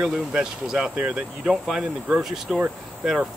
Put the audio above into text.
Heirloom vegetables out there that you don't find in the grocery store that are